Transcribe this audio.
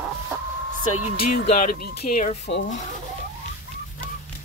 So you do gotta be careful.